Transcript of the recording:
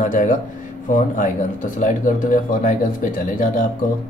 आ जाएगा phone icon. तो slide करते हुए फ़ोन आइकन्स पे चले जाना आपको।